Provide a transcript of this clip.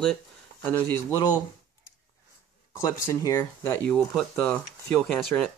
It, and there's these little clips in here that you will put the fuel canister in it.